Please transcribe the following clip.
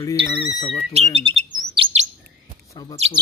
Halo sahabat Turen. Sahabat.